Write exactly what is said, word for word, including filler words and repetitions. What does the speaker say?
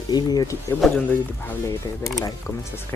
এই ভিডিওটি এ পর্যন্ত। যদি ভালো লেগে থাকে তাহলে like, comment, subscribe.